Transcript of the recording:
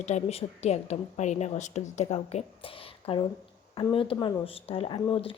এটা আমি সত্যি একদম পারি না কষ্ট দিতে কাউকে, কারণ আমিও তো মানুষ, তাহলে আমি ওদের।